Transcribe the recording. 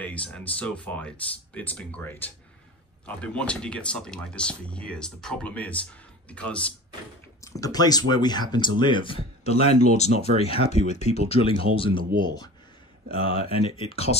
And so far it's been great. I've been wanting to get something like this for years. The problem is, because the place where we happen to live, the landlord's not very happy with people drilling holes in the wall, and it costs.